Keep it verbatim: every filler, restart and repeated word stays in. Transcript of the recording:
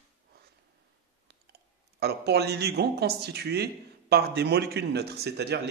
Alors pour les ligands constitués par des molécules neutres, c'est-à-dire